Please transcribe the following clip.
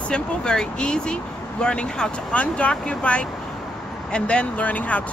Simple, very easy, learning how to undock your bike and then learning how to